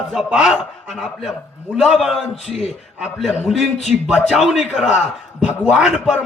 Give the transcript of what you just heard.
जपा आणि आपल्या मुलाबाळांची, आपल्या मुलींची बचावणी करा. भगवान.